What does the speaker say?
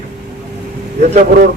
याच्याबरोबर.